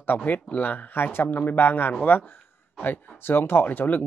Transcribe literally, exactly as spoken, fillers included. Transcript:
Tổng hết là hai trăm năm mươi ba ngàn các bác. Đấy, sứ ông thọ thì cháu Lực.